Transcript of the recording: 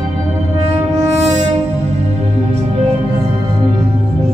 (no speech)